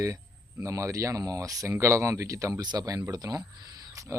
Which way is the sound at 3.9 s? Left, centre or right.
Right.